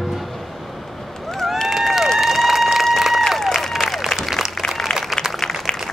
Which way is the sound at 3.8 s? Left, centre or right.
Centre.